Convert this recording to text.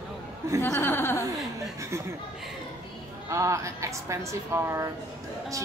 Expensive or